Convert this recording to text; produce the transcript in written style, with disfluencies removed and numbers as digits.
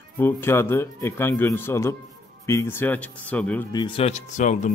Bu kağıdı ekran görüntüsü alıp bilgisayar çıktısı alıyoruz. Bilgisayar çıktısı aldığımız